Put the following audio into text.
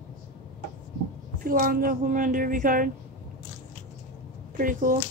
Pete Alonso Home Run Derby card. Pretty cool.